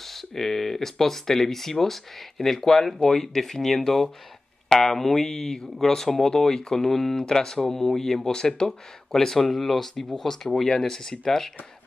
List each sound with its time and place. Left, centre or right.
0.0 s speech: centre